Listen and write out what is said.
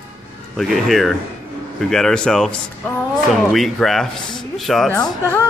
Look at here. We've got ourselves some wheatgrass shots.